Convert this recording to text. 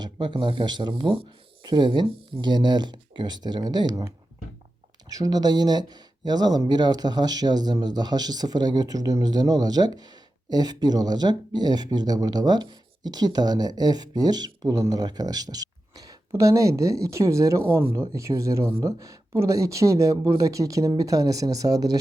Bakın arkadaşlar, bu türevin genel gösterimi değil mi? Şurada da yine yazalım. 1 artı h yazdığımızda h'ı sıfıra götürdüğümüzde ne olacak? F1 olacak. Bir F1 de burada var. 2 tane F1 bulunur arkadaşlar. Bu da neydi? 2 üzeri 10'du. 2 üzeri 10'du. Burada 2 ile buradaki 2'nin bir tanesini sadeleştirdiğimizde.